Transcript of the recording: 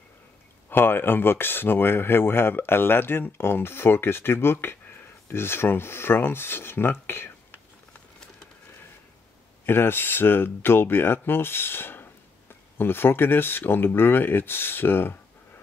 Hi, Unbox. Now here we have Aladdin on 4K Steelbook. This is from France, Fnac. It has Dolby Atmos on the 4K disc. On the Blu-ray it's